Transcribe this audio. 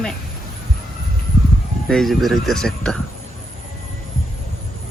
এই যে বেরোইতেছে একটা।